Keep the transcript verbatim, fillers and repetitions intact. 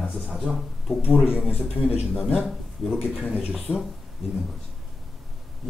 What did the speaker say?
사죠. 복부를 이용해서 표현해 준다면 이렇게 표현해 줄 수 있는 거지.